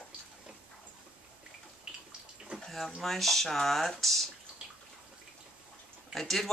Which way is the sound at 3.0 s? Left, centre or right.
Centre.